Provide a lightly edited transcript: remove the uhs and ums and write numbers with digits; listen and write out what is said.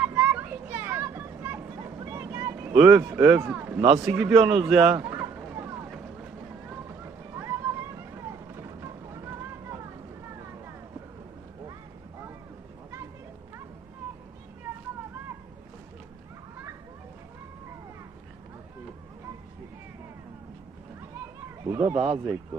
Öf öf, nasıl gidiyorsunuz ya? Burada daha zevkli.